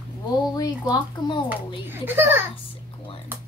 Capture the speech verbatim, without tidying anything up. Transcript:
Wooly guacamole, the classic one.